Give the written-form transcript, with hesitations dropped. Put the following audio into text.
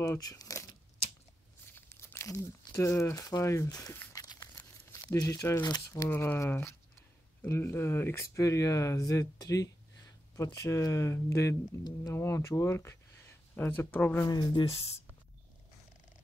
About the 5 digitizers for Xperia Z3, but they won't work. The problem is this.